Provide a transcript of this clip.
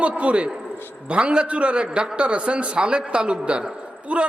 মোহাম্মদপুরে ভাঙ্গাচুরার এক ডাক্তার আছেন সালেক তালুকদার, পুরা।